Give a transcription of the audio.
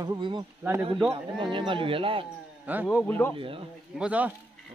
La le gundo. Nge ma lu la. Ha? O gundo. Mo za.